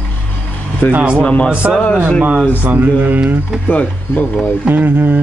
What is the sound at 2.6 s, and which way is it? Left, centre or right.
Speech, right.